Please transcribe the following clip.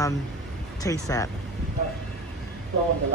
Taysap.